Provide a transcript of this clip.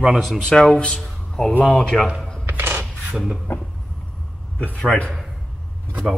Runners themselves are larger than the thread of the belt.